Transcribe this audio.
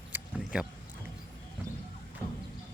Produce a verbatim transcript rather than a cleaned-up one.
นี่ครับ